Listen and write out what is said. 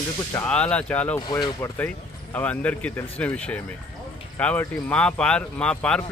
చాలా చాలా ఉపయోగపడతాయి. అవి అందరికీ తెలిసిన విషయమే. కాబట్టి మా పార్క్.